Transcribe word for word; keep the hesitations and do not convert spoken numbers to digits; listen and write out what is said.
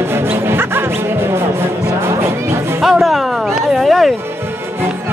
Ahora, ay, ay, ay.